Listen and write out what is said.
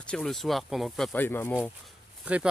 Le soir pendant que papa et maman préparent.